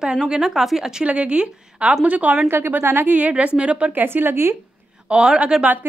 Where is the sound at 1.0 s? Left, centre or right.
Right.